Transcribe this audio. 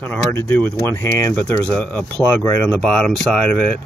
Kind of hard to do with one hand, but there's a plug right on the bottom side of it.